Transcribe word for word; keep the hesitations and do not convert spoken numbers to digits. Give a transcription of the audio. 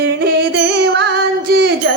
देवांचे.